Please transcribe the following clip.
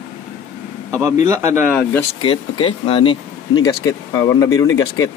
Apabila ada gasket, oke. Nah, ini gasket, warna biru ini gasket.